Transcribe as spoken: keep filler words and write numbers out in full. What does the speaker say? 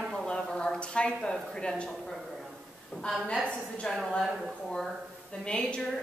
Of or our type of credential program. Um, next is the general ed or the core. The major.